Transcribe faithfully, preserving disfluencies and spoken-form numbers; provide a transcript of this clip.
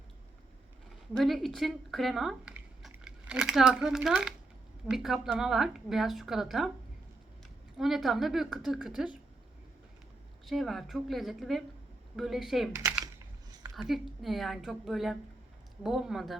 Böyle için krema, etrafında bir kaplama var. Beyaz çikolata. Onun etrafında böyle kıtır kıtır şey var. Çok lezzetli ve böyle şey hafif, yani çok böyle boğmadı.